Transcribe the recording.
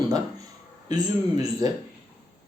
Üzümümüzde.